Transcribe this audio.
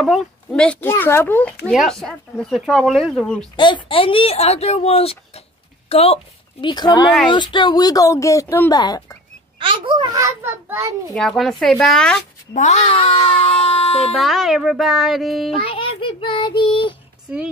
Mr. Trouble? Yep. Mr. Trouble is the rooster. If any other ones go become a rooster, we go get them back. I go have a bunny. Y'all gonna say bye? Bye. Say bye, everybody. Bye, everybody. See.